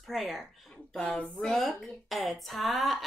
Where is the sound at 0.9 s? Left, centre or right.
Centre.